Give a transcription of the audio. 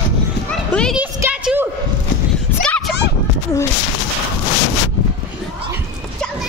Lidi, skáču! Skáču!